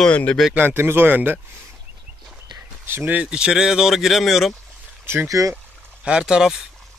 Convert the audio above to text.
O yönde, beklentimiz o yönde. Şimdi içeriye doğru giremiyorum. Çünkü her taraf